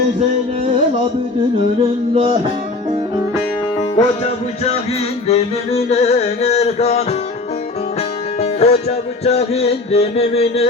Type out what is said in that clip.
Zeynel Abidin önünde. Koca bıçak indi Mümine Erkan. Koca bıçak indi Mümine.